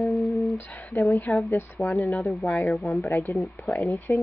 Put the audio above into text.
then we have this one, another wire one, but I didn't put anything.